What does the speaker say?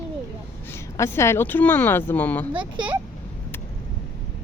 Asel, oturman lazım ama. Bakın.